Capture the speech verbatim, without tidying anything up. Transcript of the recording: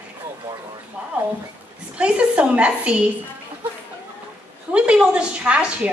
Wow, this place is so messy. Who would leave all this trash here?